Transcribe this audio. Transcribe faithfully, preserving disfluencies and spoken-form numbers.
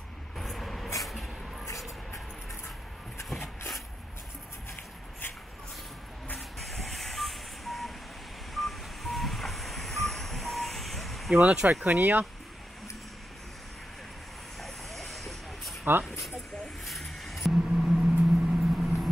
You wanna try Kaniya? Huh? Like this.